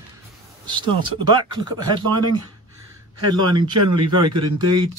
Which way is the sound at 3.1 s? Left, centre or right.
Right.